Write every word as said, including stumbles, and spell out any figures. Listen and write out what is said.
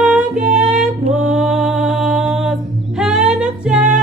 Rugged cross and